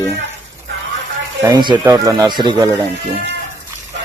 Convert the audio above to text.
Time set అవట్లే నర్సరీకి వెళ్ళడానికి.